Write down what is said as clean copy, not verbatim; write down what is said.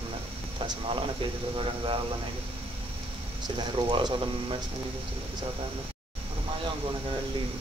Tai samanlainen fiilis olisi aika hyvä olla niinku sillä ruoan osalta mun mielestä niinku sillä lisäpainolla. Varmaan jonkunnäköinen.